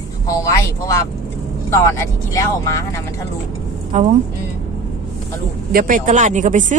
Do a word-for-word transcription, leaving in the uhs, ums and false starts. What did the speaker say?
ห่อไว้ เพราะว่าตอนอาทิตย์ที่แล้วออกมาขนาดมันทะลุ เอาวง อืมทะลุ เดี๋ยวไปตลาดนี่ก็ไปซื้อ